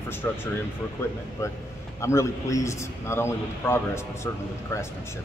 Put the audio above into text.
Infrastructure in for equipment, but I'm really pleased not only with the progress, but certainly with the craftsmanship.